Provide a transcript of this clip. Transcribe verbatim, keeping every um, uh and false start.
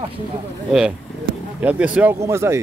É. Já desceu algumas aí.